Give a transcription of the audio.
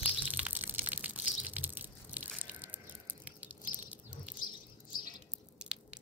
(no speech)